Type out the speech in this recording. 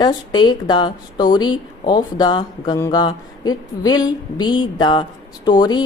Us take the story of the Ganga. It will be the story.